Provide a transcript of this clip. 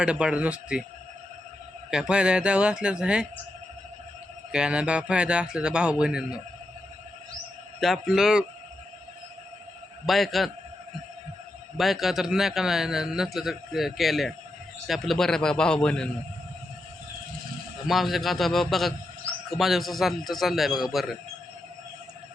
बडबड नुसती. काय फायदा आहे त्यावर असल्याचं आहे काय नाही बघा फायदा असल्याचा भाऊ बहिणींनो. ते आपलं बायका बायका तर नाही का नाही नसलं तर केल्या ते आपलं बरं बघा भाऊ बहिणींनो. माझं का आता बघा, माझं चाललंय बघा बरं.